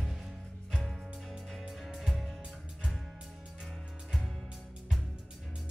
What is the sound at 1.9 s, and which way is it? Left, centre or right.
Music, centre.